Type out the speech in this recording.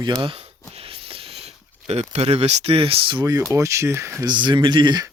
Я перевести свої очі з землі.